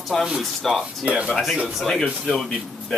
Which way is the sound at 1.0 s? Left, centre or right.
Right.